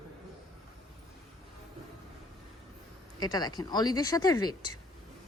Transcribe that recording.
এটা দেখেন অলিভের সাথে রেড।